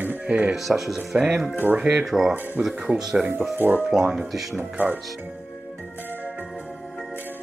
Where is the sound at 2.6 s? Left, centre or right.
Right.